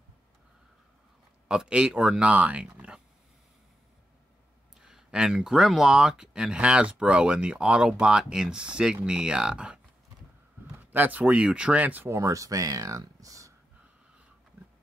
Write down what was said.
of 8 or 9. And Grimlock and Hasbro and the Autobot insignia. That's for you Transformers fans.